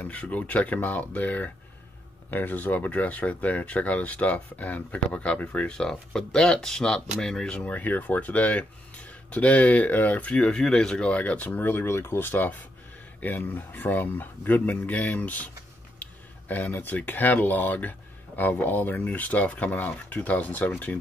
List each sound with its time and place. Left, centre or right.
0.0 s speech: left
7.7 s speech: left
11.6 s speech: left